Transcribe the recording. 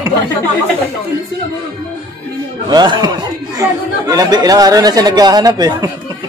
Ah. Ilang araw na siya naghahanap eh.